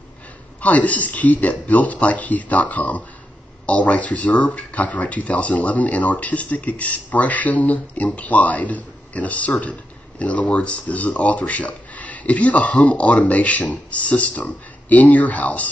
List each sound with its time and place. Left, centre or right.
0.6 s a man's voice: left